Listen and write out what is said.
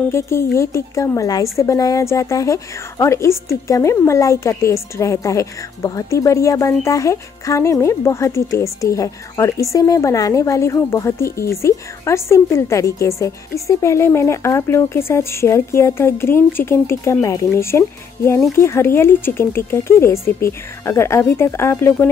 होंगे कि ये टिक्का मलाई से बनाया जाता है और इस टिक्का में मलाई का टेस्ट रहता है, बहुत ही बढ़िया बनता है, खाने में बहुत ही टेस्टी है। और इसे मैं बनाने वाली हूँ बहुत ही इजी और सिंपल तरीके से। इससे पहले मैंने आप लोगों के साथ शेयर किया था green chicken tikka marination यानी कि हरियाली चिकन टिक्का की रेसिपी। अगर अभी तक आप लोगों ने